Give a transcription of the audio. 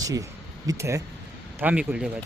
밑에 담이 걸려가지고.